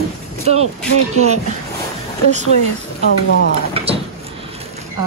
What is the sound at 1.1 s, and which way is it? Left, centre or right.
Speech, centre.